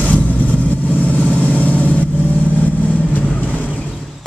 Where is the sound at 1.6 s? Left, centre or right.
Left.